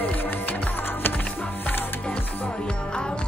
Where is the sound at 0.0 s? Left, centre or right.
Left.